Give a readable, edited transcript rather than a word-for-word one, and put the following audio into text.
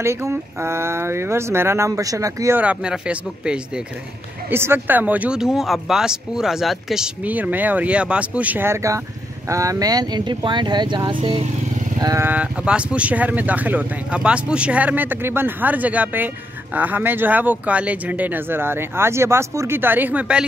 वालेकुम व्यूअर्स, मेरा नाम बशर नकवी है और आप मेरा फेसबुक पेज देख रहे हैं। इस वक्त मौजूद हूँ अब्बासपुर आज़ाद कश्मीर में और ये अब्बासपुर शहर का main entry point है जहाँ से अब्बासपुर शहर में दाखिल होते हैं। अब्बासपुर शहर में तकरीबन हर जगह पे हमें जो है वो काले झंडे नज़र आ रहे हैं। आज ये अब्बासपुर की तारीख़ में पहली